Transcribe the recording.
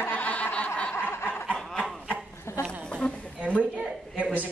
And we did. It was a